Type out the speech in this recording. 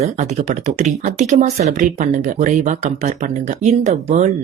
அதிகப்படுத்தும். 3, அதிகமா செலிப்ரேட் பண்ணுங்க, குறைவா கம்பேர் பண்ணுங்க. இந்த வேர்ல்ட்.